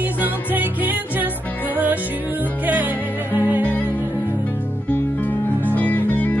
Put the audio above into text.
Please don't take it just because you can.